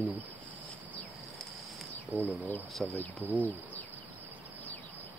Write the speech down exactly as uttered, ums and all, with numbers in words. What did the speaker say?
Oh là là, ça va être beau.